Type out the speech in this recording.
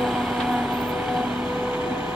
(no speech)